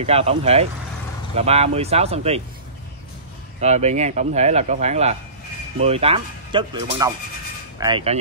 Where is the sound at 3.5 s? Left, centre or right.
Centre.